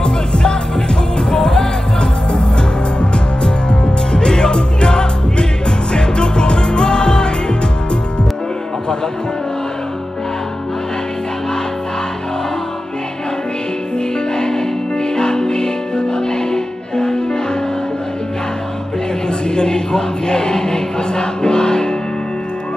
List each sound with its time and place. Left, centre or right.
0.0 s music: centre
13.9 s music: centre
19.2 s music: left